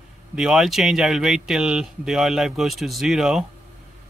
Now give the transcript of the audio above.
The oil change, I will wait till the oil life goes to zero.